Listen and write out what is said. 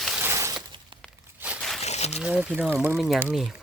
โอ้พี่น้องเบิ่งแม่นหยังนี่